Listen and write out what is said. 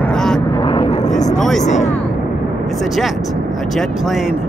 That is noisy. It's a jet plane.